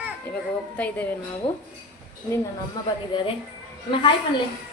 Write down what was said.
ಇವಾಗ ಹೋಗ್ತಾ ಇದ್ದೇವೆ ನಾವು. ಇಲ್ಲಿ ನನ್ನ ಅಮ್ಮ ಬಂದಿದ್ದಾರೆ. ಅಮ್ಮ, ಹಾಯ್ ಪನ್ಲೆ.